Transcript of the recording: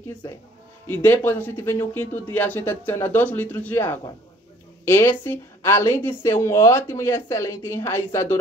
Quiser. E depois a gente vem no quinto dia, a gente adiciona 2 litros de água. Esse, além de ser um ótimo e excelente enraizador.